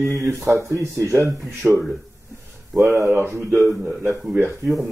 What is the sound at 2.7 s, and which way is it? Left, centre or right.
Speech, centre.